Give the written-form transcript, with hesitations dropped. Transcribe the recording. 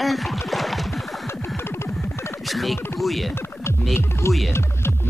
Mes couilles, mes couilles.